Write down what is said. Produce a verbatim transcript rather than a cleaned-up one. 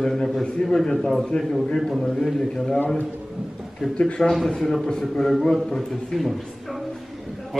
Dar nepasibaigė tau, tiek ilgai po Norvegiją keliauji. Kaip tik šansas yra pasikoreguot pratęsimą.